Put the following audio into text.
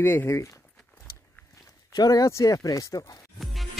Iscrivetevi. Ciao ragazzi e a presto.